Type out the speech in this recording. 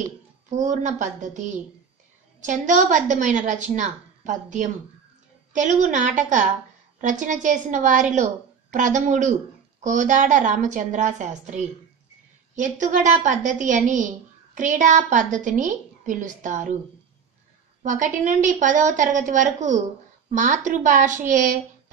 పూర్ణ పద్ధతి. ఛందోబద్ధమైన రచన పద్యం. తెలుగు నాటక రచన చేసిన వారిలో ప్రథముడు కోదాడ రామచంద్ర శాస్త్రి. ఎత్తుగడ పద్ధతి అని క్రీడా పద్ధతిని పిలుస్తారు. 1 నుండి 10వ తరగతి వరకు మాతృభాషయే.